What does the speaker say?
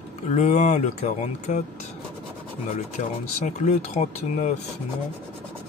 Le 1, le 44. On a le 45, le 39, non.